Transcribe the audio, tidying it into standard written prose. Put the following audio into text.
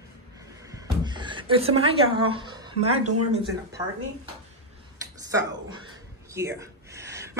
And to my y'all, my dorm is an apartment. So, yeah.